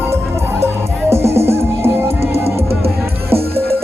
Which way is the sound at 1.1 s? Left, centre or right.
Right.